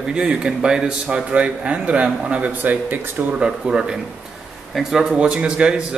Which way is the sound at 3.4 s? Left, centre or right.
Centre.